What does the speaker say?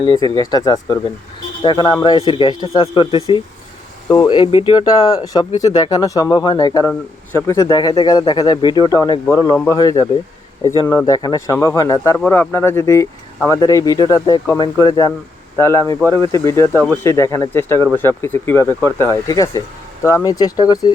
এসির গ্যাসটা চার্জ করবেন। তো এখন আমরা এসির গ্যাসটা চার্জ করতেছি। তো এই ভিডিওটা সব কিছু দেখানো সম্ভব হয় না, কারণ সব কিছু দেখাইতে গেলে দেখা যায় ভিডিওটা অনেক বড় লম্বা হয়ে যাবে, এই জন্য দেখানো সম্ভব হয় না। তারপরও আপনারা যদি আমাদের এই ভিডিওটাতে কমেন্ট করে যান, তাহলে আমি পরবর্তী ভিডিওতে অবশ্যই দেখানোর চেষ্টা করবো সব কিছু কীভাবে করতে হয়, ঠিক আছে? তো আমি চেষ্টা করছি।